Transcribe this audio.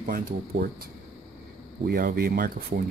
3.0 port. We have a microphone.